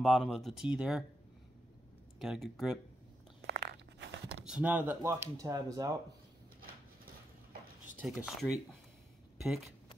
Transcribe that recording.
Bottom of the T there. Got a good grip. So now that that locking tab is out, just take a straight pick.